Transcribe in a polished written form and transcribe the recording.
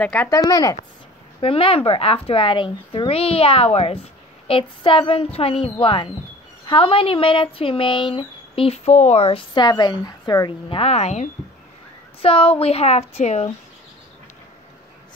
Look at the minutes. Remember, after adding 3 hours, it's 7:21. How many minutes remain before 7:39? So we have to